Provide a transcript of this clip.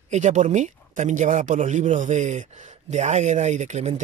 Hecha por mí, también llevada por los libros de Águeda y de Clemente.